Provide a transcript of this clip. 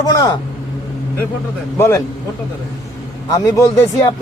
না বলেন। আমি বলতেছি।